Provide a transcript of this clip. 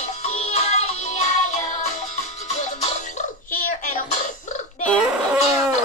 E-I-E-I-O. With a here and a there.